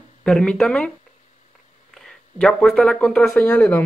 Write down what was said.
Permítame. Ya puesta la contraseña, le damos.